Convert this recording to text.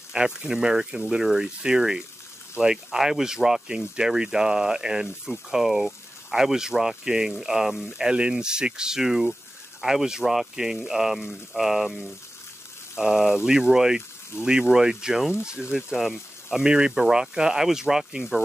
African American literary theory. Like, I was rocking Derrida and Foucault. I was rocking Hélène Cixous. I was rocking Leroy Jones. Is it Amiri Baraka? I was rocking